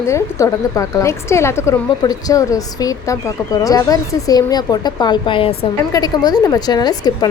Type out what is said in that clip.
வந்து தொடர்ந்து பார்க்கலாம். நெக்ஸ்ட் எல்லாத்துக்கும் ரொம்ப பிடிச்ச ஒரு ஸ்வீட் தான் பார்க்க போகிறோம். ஜவ்வரிசி சேமியா போட்ட பால் பாயாசம். டைம் கிடைக்கும் போது நம்ம சேனலை ஸ்கிப் பண்ண.